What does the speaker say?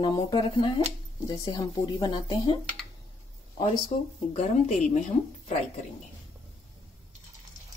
मोटा रखना है जैसे हम पूरी बनाते हैं, और इसको गरम तेल में हम फ्राई करेंगे।